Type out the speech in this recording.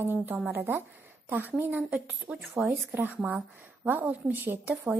Tomirida taxminan 33% kraxmal va 67%